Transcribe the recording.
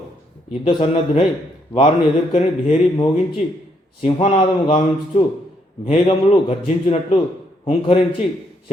యుద్ధ సన్నద్ధుడై వారిని ఎదుర్కొని భేరీ మోగించి సింహనాదము గావించుచు మేఘములు గర్జించునట్లు హుంకరించి.